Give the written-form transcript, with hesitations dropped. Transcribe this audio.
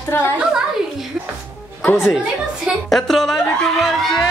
Trollagem. Como assim? É você. É trollagem com você!